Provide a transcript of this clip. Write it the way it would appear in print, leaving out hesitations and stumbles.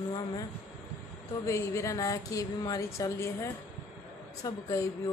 में। तो भाई बेरा ना के बीमारी चल रही है, सब कहीं भी।